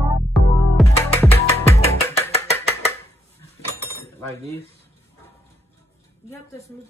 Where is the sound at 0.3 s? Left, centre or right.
Centre.